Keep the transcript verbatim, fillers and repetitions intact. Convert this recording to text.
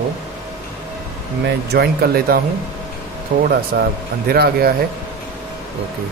मैं ज्वाइन कर लेता हूँ, थोड़ा सा अंधेरा आ गया है। ओके।